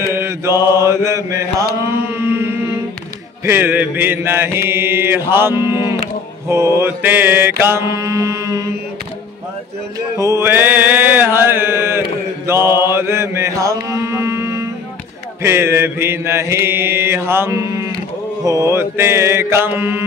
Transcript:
दौर में हम, फिर भी नहीं हम होते कम। हुए हर दौर में हम, फिर भी नहीं हम होते कम।